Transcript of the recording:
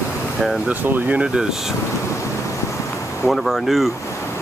And this little unit is one of our new